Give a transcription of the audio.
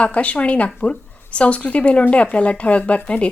आकाशवाणी नागपूर. संस्कृती भेलोंडे आपल्याला ठळक बातम्या देत.